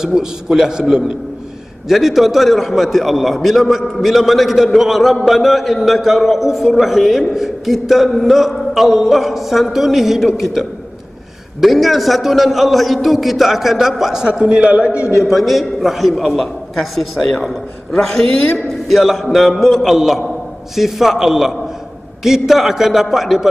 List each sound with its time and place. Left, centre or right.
0.0 s a man's voice: centre
15.0 s a man's voice: left
15.2 s a man's voice: centre
18.9 s a man's voice: centre